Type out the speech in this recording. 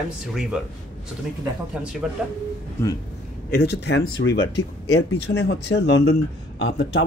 Thames river. So তুমি একটু দেখাও থ্যামস রিভারটা। এটা হচ্ছে থ্যামস রিভার, ঠিক এর পিছনে হচ্ছে লন্ডন আপনার টাওয়ার।